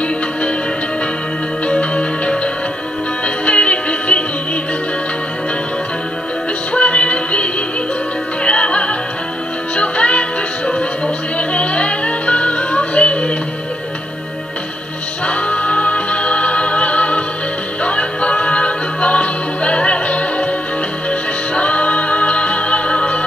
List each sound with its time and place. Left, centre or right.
1.7 s music: left
6.7 s music: left
8.5 s music: left
11.3 s music: left
15.2 s music: left